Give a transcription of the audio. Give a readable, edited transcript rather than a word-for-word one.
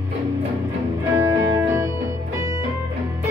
(no speech)